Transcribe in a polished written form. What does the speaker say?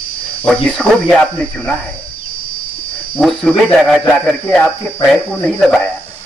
और जिसको भी आपने चुना है वो सुबह जगह जाकर के आपके पैर को नहीं दबाया।